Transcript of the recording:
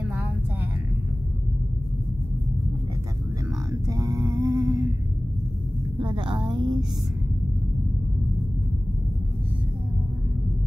Mountain. At the top of the mountain. A lot of ice. So.